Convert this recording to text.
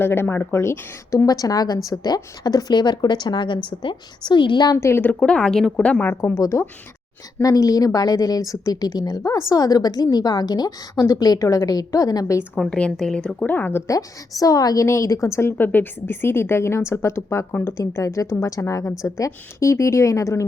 ಒಳಗಡೆ ಮಾಡ್ಕೊಳ್ಳಿ, ತುಂಬ ಚೆನ್ನಾಗಿ ಅನಿಸುತ್ತೆ. ಅದ್ರ ಫ್ಲೇವರ್ ಕೂಡ ಚೆನ್ನಾಗಿ ಅನಿಸುತ್ತೆ. ಸೊ ಇಲ್ಲ ಅಂತ ಹೇಳಿದ್ರು ಕೂಡ ಹಾಗೇನೂ ಕೂಡ ಮಾಡ್ಕೊಬೋದು. ನಾನು ಇಲ್ಲಿ ಏನು ಬಾಳೆದೆಲೆಯಲ್ಲಿ ಸುತ್ತಿಟ್ಟಿದ್ದೀನಲ್ವ, ಸೊ ಅದ್ರ ಬದಲು ನೀವು ಹಾಗೇ ಒಂದು ಪ್ಲೇಟ್ ಒಳಗಡೆ ಇಟ್ಟು ಅದನ್ನು ಬೇಯಿಸ್ಕೊಂಡ್ರಿ ಅಂತ ಹೇಳಿದ್ರು ಕೂಡ ಆಗುತ್ತೆ. ಸೊ ಹಾಗೆಯೇ ಇದಕ್ಕೊಂದು ಸ್ವಲ್ಪ ಬಿಸಿದಿದ್ದಾಗೇ ಒಂದು ಸ್ವಲ್ಪ ತುಪ್ಪ ಹಾಕ್ಕೊಂಡು ತಿಂತಾಯಿದ್ರೆ ತುಂಬ ಚೆನ್ನಾಗಿ ಅನಿಸುತ್ತೆ. ಈ ವಿಡಿಯೋ ಏನಾದರೂ.